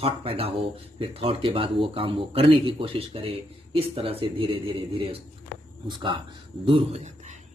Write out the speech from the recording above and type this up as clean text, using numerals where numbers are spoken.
Thought पैदा हो, फिर थॉट के बाद वो काम वो करने की कोशिश करे। इस तरह से धीरे धीरे धीरे उसका दूर हो जाता है।